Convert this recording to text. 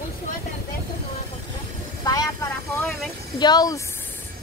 Un suéter de esos no voy a comprar. Vaya para jóvenes. Joe's.